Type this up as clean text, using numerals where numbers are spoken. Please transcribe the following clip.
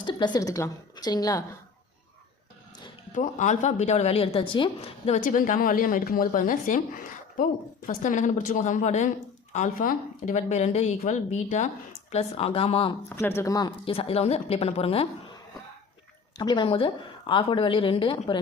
First plus எடுத்துக்கலாம், சரிங்களா? இப்போது ஆல்ஃபா பீட்டாவோட வேல்யூ எடுத்தாச்சு. இதை வச்சு இப்போ காமா வேல்யூ நம்ம எடுக்கும்போது பாருங்கள், சேம். இப்போது ஃபஸ்ட் நம்ம என்ன கண்டுபிடிச்சிருக்கோம்? சமன்பாடு alpha divide by 2 equal beta plus gamma அப்படின்னு எடுத்துருக்கோமா? இதில் வந்து அப்ளை பண்ண போகிறோங்க. அப்ளை பண்ணும்போது ஆல்ஃபாவோட வேல்யூ 2, இப்போ.